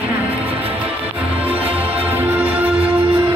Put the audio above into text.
ค่ะ